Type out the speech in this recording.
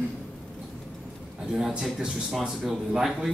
I do not take this responsibility lightly.